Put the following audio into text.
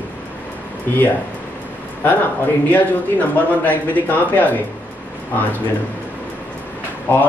ये है ना। और इंडिया जो थी नंबर 1 रैंक पे थी, कहाँ पे आ गई? 5वें नंबर। और